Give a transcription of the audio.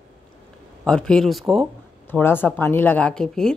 और फिर उसको थोड़ा सा पानी लगा के फिर।